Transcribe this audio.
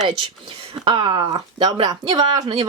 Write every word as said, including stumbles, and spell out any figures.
A, dobra, nieważne, nieważne.